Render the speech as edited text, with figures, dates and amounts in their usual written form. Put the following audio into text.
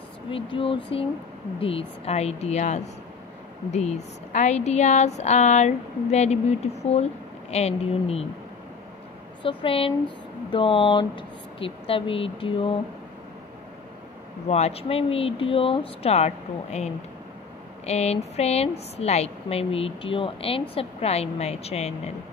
With using these ideas. These ideas are very beautiful and unique. So friends, don't skip the video. Watch my video start to end. And friends, like my video and subscribe my channel.